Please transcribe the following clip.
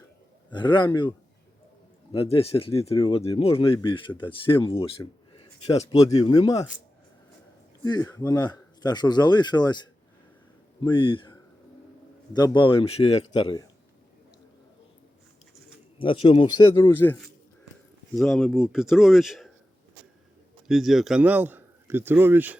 Грамів на 10 літрів води. Можна і більше дати, 7-8. Зараз плодів нема. І вона, та, що залишилась, ми її додамо ще як тари. На цьому все, друзі. З вами був Петрович. Відеоканал Петрович.